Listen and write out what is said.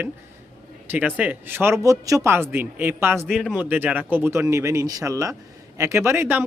ঠিক আছে, সর্বোচ্চ 5 দিন। এই 5 দিনের মধ্যে যারা কবুতর নেবেন ইনশাল্লাহ একেবারেই দাম।